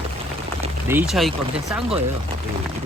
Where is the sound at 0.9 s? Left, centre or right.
Centre.